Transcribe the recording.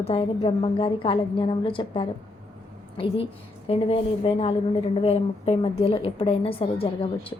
బ్రహ్మంగారి కాలజ్ఞానంలో చెప్పారు. ఇది 2024 నుండి 2030 మధ్యలో ఎప్పుడైనా సరే జరగవచ్చు.